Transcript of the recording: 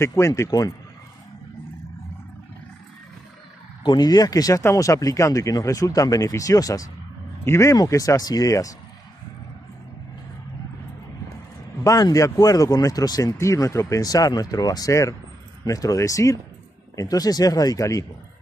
Consecuente con ideas que ya estamos aplicando y que nos resultan beneficiosas, y vemos que esas ideas van de acuerdo con nuestro sentir, nuestro pensar, nuestro hacer, nuestro decir, entonces es radicalismo.